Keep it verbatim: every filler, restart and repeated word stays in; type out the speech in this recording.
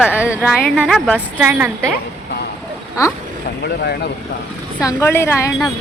ರಾಯಣ್ಣನ bus stand ಅಂತೆ. ಹಾಂ. ಸಂಗೊಳ್ಳಿ ರಾಯಣ್ಣ ವೃತ್ತ. ಸಂಗೊಳ್ಳಿ ರಾಯಣ್ಣ.